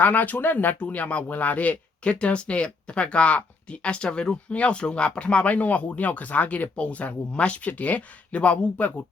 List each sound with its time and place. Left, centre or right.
0.0 s speech: left